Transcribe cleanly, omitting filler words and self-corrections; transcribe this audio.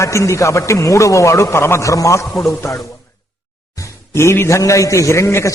దాటింది కాబట్టి మూడవ వాడు పరమధర్మాత్ముడవుతాడు అన్నాడు. ఏ విధంగా అయితే హిరణ్యక